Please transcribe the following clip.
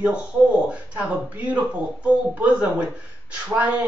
Feel whole, to have a beautiful, full bosom with triangle.